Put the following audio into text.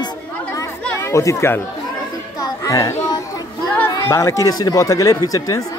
অতীতকাল। হ্যাঁ, বাংলা কি রেস্টুরেন্টে বথা গেলে ফিউচার টেন্স।